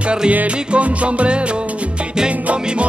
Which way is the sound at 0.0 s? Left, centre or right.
Right.